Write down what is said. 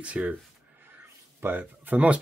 Here, but for the most